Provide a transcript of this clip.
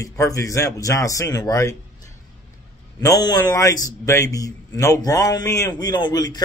Perfect example, John Cena, right? No one likes baby. No grown men, we don't really care.